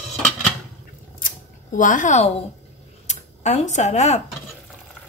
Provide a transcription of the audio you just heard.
Wow! Ang sarap!